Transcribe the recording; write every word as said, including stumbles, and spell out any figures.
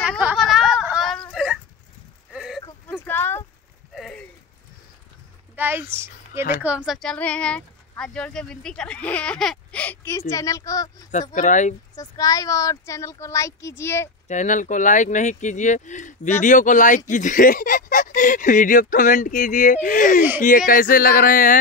मुंह बनाओ और खूब पुचकाओ। गाइस ये देखो हम सब चल रहे हैं, हाथ जोड़ के विनती कर रहे हैं कि इस चैनल को सब्सक्राइब सब्सक्राइब और चैनल को लाइक कीजिए। चैनल को लाइक नहीं कीजिए, वीडियो को लाइक कीजिए, वीडियो कमेंट कीजिए कि ये कैसे लग रहे हैं।